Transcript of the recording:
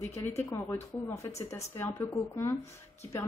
Des qualités qu'on retrouve, en fait, cet aspect un peu cocon qui permet